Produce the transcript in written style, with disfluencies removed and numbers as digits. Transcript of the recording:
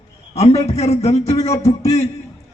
అంబేద్కర్ దళితుడిగా పుట్టి